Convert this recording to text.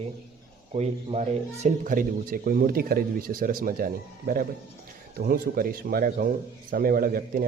કોઈ મારે શિલ્પ ખરીદવું છે, કોઈ મૂર્તિ ખરીદવી છે સરસ મજાની, બરાબર? તો હું શું કરીશ? મારા ઘઉં સામેવાળા વ્યક્તિને.